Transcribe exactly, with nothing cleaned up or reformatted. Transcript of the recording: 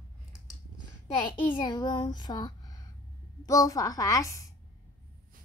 There isn't room for both of us.